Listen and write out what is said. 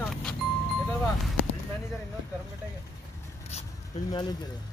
Manager ಇನ್ನೊಂದು ಕರ್ಮಗಟ್ಟೆಗೆ. Manager.